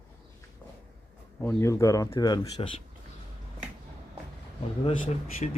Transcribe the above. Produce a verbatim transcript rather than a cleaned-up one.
on yıl garanti vermişler. Arkadaşlar, bir şey.